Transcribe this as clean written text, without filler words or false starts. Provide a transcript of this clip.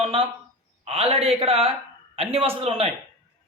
ఉన్నాం. ఆల్రెడీ ఇక్కడ అన్ని వసతులు ఉన్నాయి.